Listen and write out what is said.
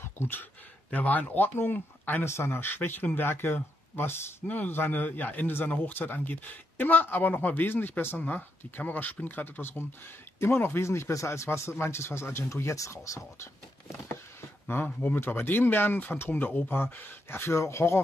Gut, der war in Ordnung. Eines seiner schwächeren Werke, was ne, seine, ja, Ende seiner Hochzeit angeht. Immer aber nochmal wesentlich besser, na, die Kamera spinnt gerade etwas rum, immer noch wesentlich besser als manches, was Argento jetzt raushaut. Na, womit wir bei dem wären, Phantom der Oper, ja, für Horror.